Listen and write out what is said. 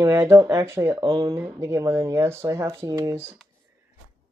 Anyway, I don't actually own the game on NES, so I have to use